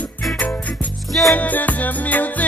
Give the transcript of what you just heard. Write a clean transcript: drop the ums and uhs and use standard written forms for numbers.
Skank to the music.